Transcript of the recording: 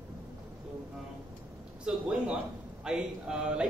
So going on, I like.